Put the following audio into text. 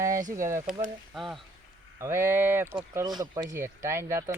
શું કહેવાય ખબર છે? હા. હવે કોક કરવું તો પડશે, ટાઈમ જાતો.